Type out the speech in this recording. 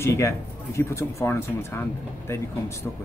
You get, if you put something foreign in someone's hand, they become stuck with.